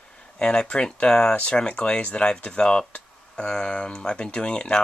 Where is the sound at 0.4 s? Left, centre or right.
Left.